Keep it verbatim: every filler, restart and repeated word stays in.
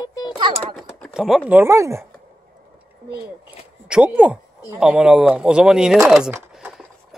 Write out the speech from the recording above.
Tamam. Tamam, normal mi? Büyük. Çok mu? Aman Allah'ım. O zaman iğne lazım.